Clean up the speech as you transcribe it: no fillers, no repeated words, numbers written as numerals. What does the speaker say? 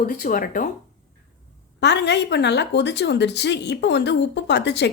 கொதிச்சு வரட்டும். பாருங்கள், இப்போ நல்லா கொதிச்சு வந்துருச்சு. இப்போ வந்து உப்பு பார்த்து செக்.